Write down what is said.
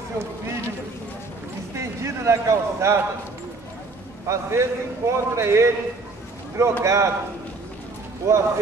Seu filho estendido na calçada. Às vezes encontra ele drogado, ou às